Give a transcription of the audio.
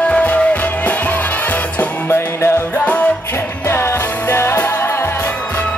ทำไมน่ารักขนาดนั้น